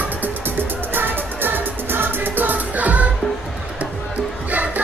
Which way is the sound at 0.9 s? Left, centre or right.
Right.